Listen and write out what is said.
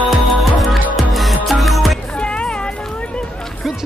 कुछ।